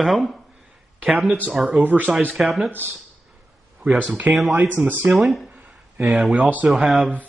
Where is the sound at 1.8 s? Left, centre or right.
Right.